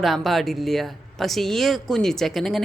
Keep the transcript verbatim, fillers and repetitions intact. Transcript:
തൊടാൻ പാടില്ല. പക്ഷെ ഈ കുഞ്ഞിച്ചക്കൻ ഇങ്ങനെ.